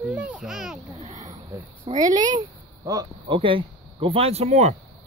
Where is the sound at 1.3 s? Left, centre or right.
Centre.